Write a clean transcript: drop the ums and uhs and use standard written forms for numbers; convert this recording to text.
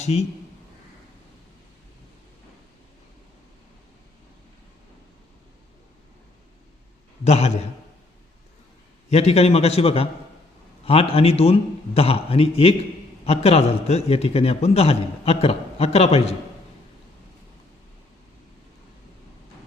10 लिहा. या ठिकाणी मगाशी बघा 8 आणि 2 10 आणि 1 11 झालं, तर या ठिकाणी आपण 10 लिहिलं, 11 11 पाहिजे.